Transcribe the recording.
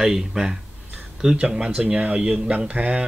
បាទគឺចង់បានសញ្ញាឲ្យយើងដឹងថា។